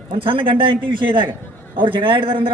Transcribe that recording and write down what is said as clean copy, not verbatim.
ಒಂದು ಸಣ್ಣ ಗಂಡ ಹೆಂಡತಿ ವಿಷಯದಾಗ ಅವ್ರು ಜಗಳ ಆಡಿದಾರಂದ್ರೆ.